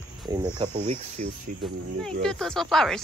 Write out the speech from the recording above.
In a couple weeks, you'll see the new growth. Those little flowers.